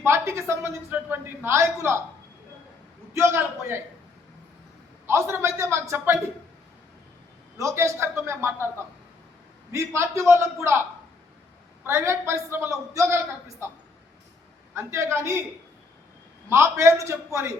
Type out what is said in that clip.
పార్టీకి సంబంధించినటువంటి నాయకుల ఉద్యోగాలు పోయాయి. అవసరమైతే మాకు చెప్పండి, లోకేష్ గారితో మేము మాట్లాడతాం. మీ పార్టీ వాళ్ళకు కూడా ప్రైవేట్ పరిశ్రమల్లో ఉద్యోగాలు కల్పిస్తాం. అంతేగాని మా పేర్లు చెప్పుకొని.